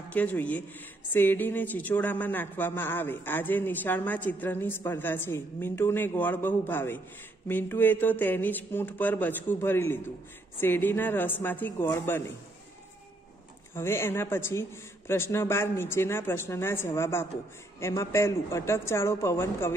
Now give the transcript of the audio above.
વાક્ય જોઈએ. શેરડીને ચીચોડામાં નાખવામાં આવે. આજે નિશાળમાં ચિત્રની સ્પર્ધા છે. મિન્ટુને ગોળ બહુ ભાવે. મિન્ટુએ તો તેની જ પૂંઠ પર બચકું ભરી લીધું. શેરડીના રસમાંથી ગોળ બને. હવે એના પછી પ્રશ્ન 12, નીચેના પ્રશ્નના જવાબ આપો. એમાં પહેલું, અટકચાળો પવન કવિ.